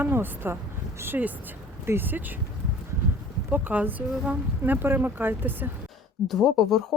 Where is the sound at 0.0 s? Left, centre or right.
Right.